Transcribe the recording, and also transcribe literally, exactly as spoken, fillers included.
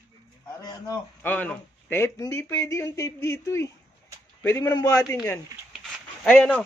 Are ano? Oh, ano? Tape? Hindi pwede yung tape dito eh. Pwede mo nang buhatin yan. Ay, ano?